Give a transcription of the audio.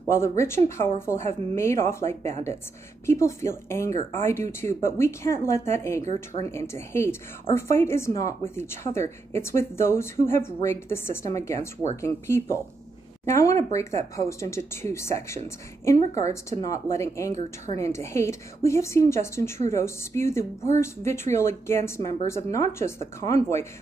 While the rich and powerful have made off like bandits. People feel anger, I do too, but we can't let that anger turn into hate. Our fight is not with each other, it's with those who have rigged the system against working people. Now I want to break that post into two sections. In regards to not letting anger turn into hate, we have seen Justin Trudeau spew the worst vitriol against members of not just the convoy,